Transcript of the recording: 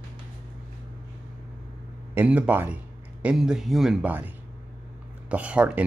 In the body, in the human body, the heart